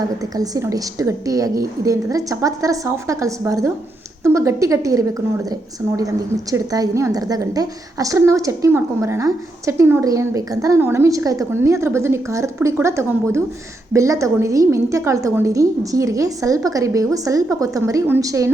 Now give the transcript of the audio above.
ಆಗುತ್ತೆ ಕಲಸಿ. ನೋಡಿ ಎಷ್ಟು ಗಟ್ಟಿಯಾಗಿ ಇದೆ ಅಂತಂದರೆ ಚಪಾತಿ ಥರ ಸಾಫ್ಟಾಗಿ ಕಲಿಸ್ಬಾರ್ದು, ತುಂಬ ಗಟ್ಟಿ ಗಟ್ಟಿ ಇರಬೇಕು ನೋಡಿದ್ರೆ. ಸೊ ನೋಡಿ, ನಾನು ಈಗ ಮುಚ್ಚಿಡ್ತಾ ಇದ್ದೀನಿ ಒಂದು ಅರ್ಧ ಗಂಟೆ. ಅಷ್ಟರಲ್ಲಿ ನಾವು ಚಟ್ನಿ ಮಾಡ್ಕೊಂಬರೋಣ. ಚಟ್ನಿ ನೋಡ್ರಿ ಏನೇನು ಬೇಕಂತ. ನಾನು ಒಣಮೆಣ್ಸಿಕಾಯಿ ತೊಗೊಂಡಿದ್ದೀನಿ, ಅದ್ರ ಬದಲು ನೀವು ಖಾರದ ಪುಡಿ ಕೂಡ ತೊಗೊಬೋದು. ಬೆಲ್ಲ ತೊಗೊಂಡಿದ್ದೀನಿ, ಮೆಂತ್ಯ ಕಾಳು ತೊಗೊಂಡಿದ್ದೀನಿ, ಜೀರಿಗೆ, ಸ್ವಲ್ಪ ಕರಿಬೇವು, ಸ್ವಲ್ಪ ಕೊತ್ತಂಬರಿ, ಹುಣಸೆಹಣ್ಣು.